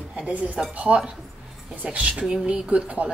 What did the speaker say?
And this is the pot. It's extremely good quality.